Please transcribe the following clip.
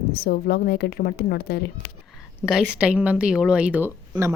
So ವ್ಲಾಗ್ನ continue ಮಾಡ್ತೀನಿ, ನೋಡ್ತಾ ಇರಿ. ಗೈಸ್, ಟೈಮ್ ಬಂದು 7:05. ನಮ್ಮ.